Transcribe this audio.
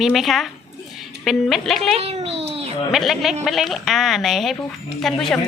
มีไหมคะ เป็นเม็ดเล็ก ไม่มี ๆ เม็ดเล็กๆเม็ดเล็กๆไหนให้ท่านผู้ชม